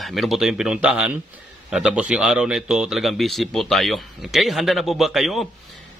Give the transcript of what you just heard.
Meron po tayong pinuntahan. Tapos yung araw na ito talagang busy po tayo. Okay, handa na po ba kayo?